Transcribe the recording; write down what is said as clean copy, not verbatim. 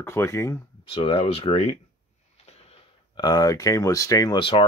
Clicking, so that was great. It came with stainless